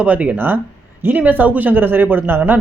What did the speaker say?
பார்த்தீங்கன்னா இனிமேல் சவுக்கு சங்கரை சிறைப்படுத்தினாங்கன்னா.